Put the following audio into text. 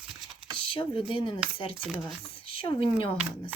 Що в людини на серці до вас? Що в нього на